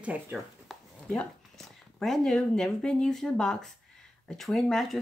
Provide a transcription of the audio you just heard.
Protector. Yep. Brand new, never been used in a box. A twin mattress.